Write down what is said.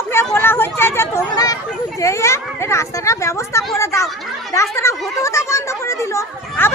বলা হচ্ছে যে তোমরা একটু যেয়ে এই রাস্তাটা ব্যবস্থা করে দাও, রাস্তাটা হতে হতে বন্ধ করে দিল। আবার।